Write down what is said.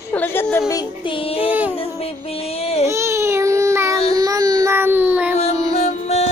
Look at the big teeth of this baby. Mama, mama. Mama.